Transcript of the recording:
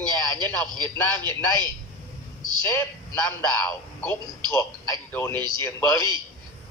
Nhà nhân học Việt Nam hiện nay xếp Nam đảo cũng thuộc Indonesia, bởi vì.